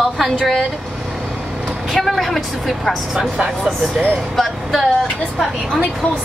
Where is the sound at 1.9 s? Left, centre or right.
Centre.